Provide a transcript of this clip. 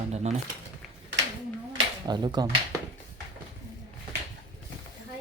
Ntawm no ne, lub koj.